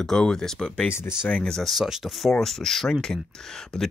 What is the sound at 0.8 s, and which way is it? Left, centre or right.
Speech, left.